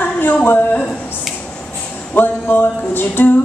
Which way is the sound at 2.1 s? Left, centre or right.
Left.